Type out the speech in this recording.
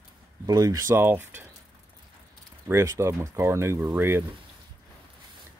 Blue soft. Rest of them with Carnauba red.